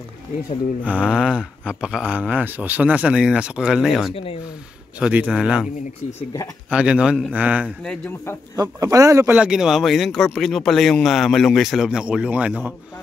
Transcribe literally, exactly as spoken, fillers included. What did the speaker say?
Yung sa dulo. Ah, napakaangas. So, so nasa na yung nasa koral na yon? Ko na yun. So dito na lang. Lagi may nagsisiga. Ah, ganon. Ah. Medyo ma... Ah, panalo pala ginawa mo. In-incorporate mo pala yung ah, malunggay sa loob ng kulungan, no?